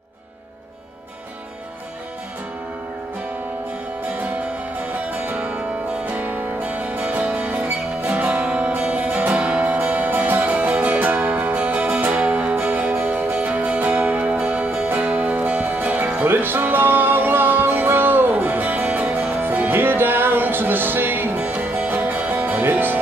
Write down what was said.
Well, it's a long, long road from here down to the sea, and it's